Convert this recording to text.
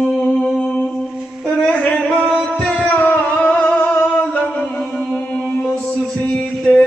रहमत आलम मुस्फी।